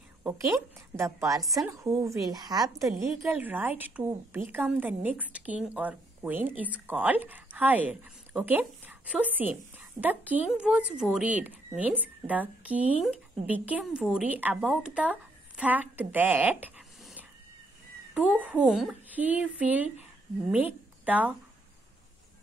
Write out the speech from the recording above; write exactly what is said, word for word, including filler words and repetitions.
Okay, the person who will have the legal right to become the next king or queen is called heir. Okay, so see, the king was worried means the king became worried about the fact that to whom he will make the.